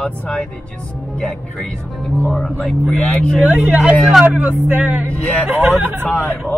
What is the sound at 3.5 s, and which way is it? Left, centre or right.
Speech, right.